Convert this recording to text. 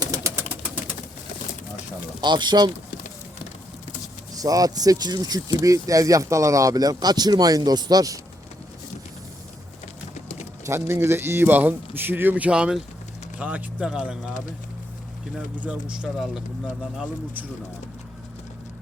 Maşallah. Akşam saat 8.30 gibi tezgahtalar abiler. Kaçırmayın dostlar. Kendinize iyi bakın. Bir şey diyor mu Kamil? Takipte kalın abi. Yine güzel kuşlar aldık bunlardan. Alın uçurun abi.